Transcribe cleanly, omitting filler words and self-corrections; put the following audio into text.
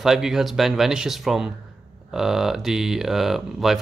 5 GHz band vanishes from the Wi-Fi.